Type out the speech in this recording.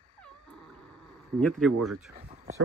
Не тревожить. Все.